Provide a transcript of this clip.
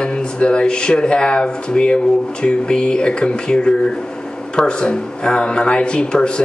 That I should have to be able to be a computer person, an IT person.